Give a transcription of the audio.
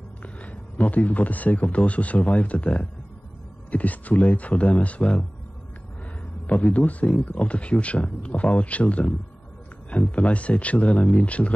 Not even for the sake of those who survive the dead. It is too late for them as well. But we do think of the future, of our children. And when I say children, I mean children.